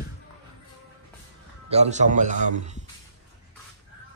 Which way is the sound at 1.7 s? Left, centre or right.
Right.